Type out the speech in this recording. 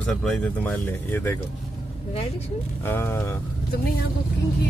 Surprise है तुम्हारे लिए, ये देखो। रेडिसन? हाँ। तुमने यहाँ बुकिंग की?